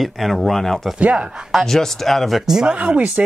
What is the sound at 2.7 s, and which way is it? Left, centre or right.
Speech, right.